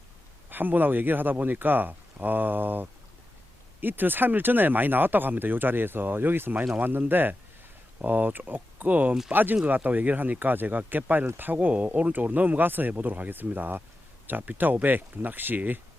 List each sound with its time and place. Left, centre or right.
0.5 s speech: right